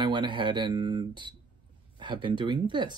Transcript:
I went ahead and have been doing this.